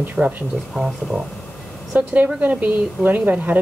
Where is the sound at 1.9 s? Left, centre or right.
Right.